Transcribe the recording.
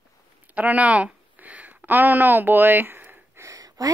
I don't know. I don't know, boy. What?